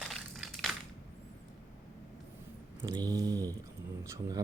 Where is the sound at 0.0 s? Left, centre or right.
Centre.